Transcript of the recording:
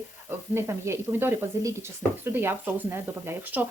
В них там є і помідори, і базилік, і чесник. Сюди я в соус не додаю. Якщо